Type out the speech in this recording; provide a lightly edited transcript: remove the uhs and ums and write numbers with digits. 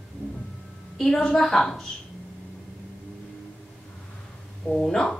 Y los bajamos. 1.